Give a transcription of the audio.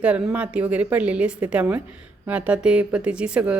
कारण माती वगैरे पडलेली असते त्यामुळे. मग आता ते पतीजी सगळं.